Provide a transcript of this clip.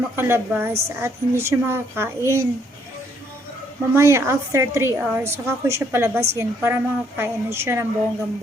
Makalabas at hindi siya makakain. Mamaya after 3 hours, saka ko siya palabasin para makakain na siya ng bonggang.